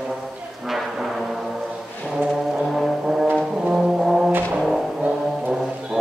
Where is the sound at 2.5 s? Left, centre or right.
Centre.